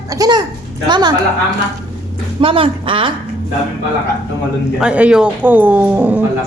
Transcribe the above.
Akin na. Mama. Palaka, ma. Mama. Ah? Daming palaka. Tumalon dyan. Ay, ayoko. Palaka.